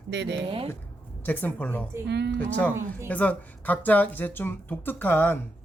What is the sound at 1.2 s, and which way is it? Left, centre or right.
Speech, left.